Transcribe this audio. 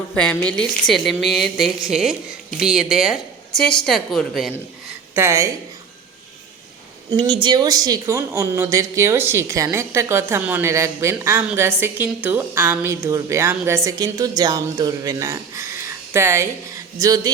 ফ্যামিলির ছেলে মেয়ে দেখে বিয়ে দেওয়ার চেষ্টা করবেন। তাই নিজেও শিখুন, অন্যদেরকেও শিখান। একটা কথা মনে রাখবেন, আম গাছে কিন্তু আমই ধরবে, আম গাছে কিন্তু জাম ধরবে না। তাই যদি